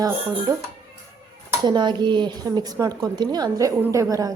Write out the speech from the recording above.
ಹಾಕ್ಕೊಂಡು ಚೆನ್ನಾಗಿ ಮಿಕ್ಸ್ ಮಾಡ್ಕೊತೀನಿ, ಅಂದರೆ ಉಂಡೆ ಬರೋ.